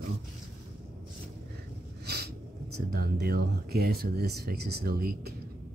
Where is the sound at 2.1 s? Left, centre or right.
Right.